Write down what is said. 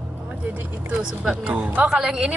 Oh, jadi itu sebabnya. Itu. Oh, kalau yang ini.